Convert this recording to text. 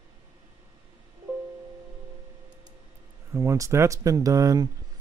And once that's been done,